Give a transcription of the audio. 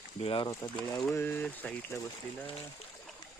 बेळावर होता, बेळावर साईडला बसलेला.